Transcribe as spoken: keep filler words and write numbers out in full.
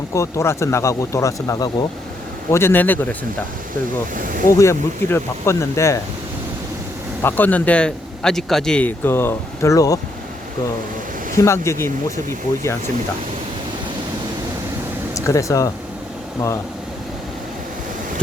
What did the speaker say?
않고 돌아서 나가고 돌아서 나가고 어제 내내 그랬습니다. 그리고 오후에 물길을 바꿨는데 바꿨는데 아직까지 그 별로 그 희망적인 모습이 보이지 않습니다. 그래서 뭐.